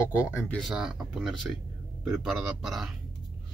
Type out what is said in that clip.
Poco empieza a ponerse preparada para.